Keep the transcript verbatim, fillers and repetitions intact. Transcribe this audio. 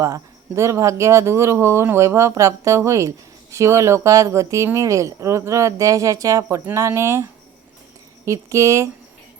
दुर्भाग्य दूर होऊन वैभव प्राप्त होईल. शिवलोकात गती मिळेल. रुद्राध्यायाच्या पठणाने इतके.